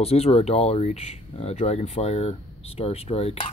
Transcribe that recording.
So these were $1 each. Dragonfire, Starstrike.